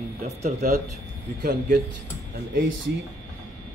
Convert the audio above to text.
And after that you can get an AC.